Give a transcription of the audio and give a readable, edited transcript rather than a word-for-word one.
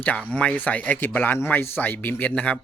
จะไม่ใส่ Active Balance ไม่ใส่ BMS นะครับ